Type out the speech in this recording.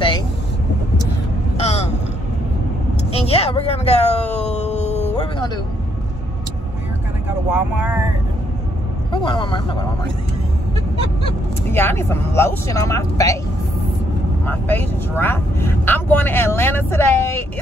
And yeah, we're gonna go, what are we gonna do? We're gonna go to Walmart. We're going to Walmart. I'm not going to Walmart. Yeah, I need some lotion on my face. My face is dry. I'm going to Atlanta today.